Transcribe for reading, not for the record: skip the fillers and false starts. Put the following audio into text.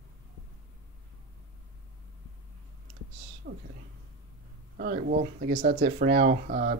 Okay. All right, well, I guess that's it for now.